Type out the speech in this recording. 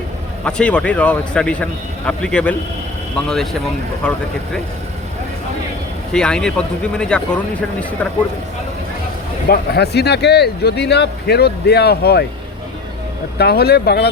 আছেই বটে, law of extradition applicable Bangladesh এবং ভারতের ক্ষেত্রে। সেই আইনের পদ্ধতি মেনে যা করণীয় সেটা নিশ্চয়ই তারা করবে। বা হাসিনাকে যদি না ফেরত দেওয়া হয় তাহলে বাংলাদেশ।